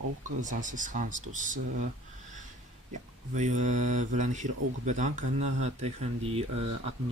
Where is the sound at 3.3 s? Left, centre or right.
Right.